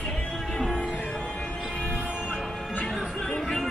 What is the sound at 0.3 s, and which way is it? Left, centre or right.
Music, centre.